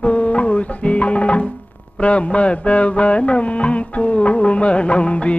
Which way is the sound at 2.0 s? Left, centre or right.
Left.